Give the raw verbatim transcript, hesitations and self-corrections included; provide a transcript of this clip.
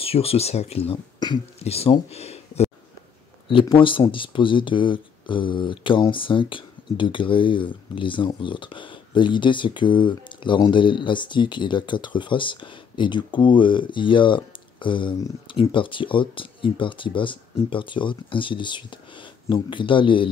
Sur ce cercle-là, ils sont, euh, les points sont disposés de euh, quarante-cinq degrés euh, les uns aux autres. Ben, l'idée, c'est que la rondelle élastique, il a quatre faces et du coup, euh, il y a euh, une partie haute, une partie basse, une partie haute, ainsi de suite. Donc là, les,